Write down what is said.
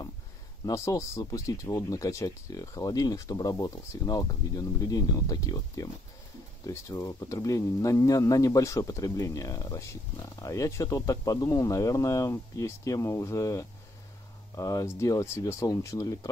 Насос запустить, воду накачать, холодильник, чтобы работал, сигналка, видеонаблюдение, вот такие вот темы. То есть потребление на небольшое потребление рассчитано. А я что-то вот так подумал, наверное, есть тема уже сделать себе солнечную.